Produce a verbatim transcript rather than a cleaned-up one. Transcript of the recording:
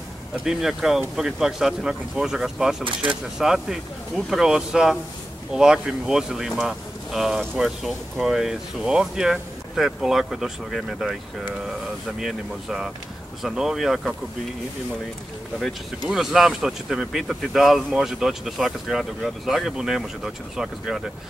Dimnjaka u prvih par sati nakon požara spasili šesnaest sati, upravo sa ovakvim vozilima koje su, koje su ovdje. Te polako je došlo vrijeme da ih zamijenimo za, za novija kako bi imali veću sigurnost. Znam što ćete me pitati, da li može doći do svake zgrade u gradu Zagrebu. Ne može doći do svake zgrade.